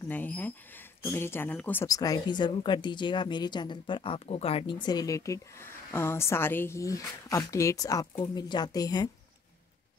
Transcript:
नए हैं तो मेरे चैनल को सब्सक्राइब भी ज़रूर कर दीजिएगा। मेरे चैनल पर आपको गार्डनिंग से रिलेटेड सारे ही अपडेट्स आपको मिल जाते हैं।